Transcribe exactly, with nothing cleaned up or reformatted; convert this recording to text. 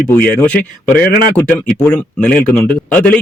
പോവുകയായിരുന്നു. പക്ഷേ പ്രേരണാ കുറ്റം ഇപ്പോഴും നിലനിൽക്കുന്നുണ്ട്. അത് തെളിയിക്കാൻ.